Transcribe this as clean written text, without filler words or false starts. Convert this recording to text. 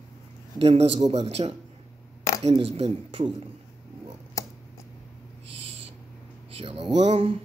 Then let's go by the chart. And it's been proven wrong. Shalom.